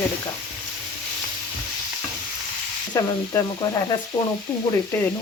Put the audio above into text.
എടുക്കാം. ഈ സമയത്ത് നമുക്ക് ഒരു അര സ്പൂൺ ഉപ്പും കൂടി ഇട്ട് ഇതിന്.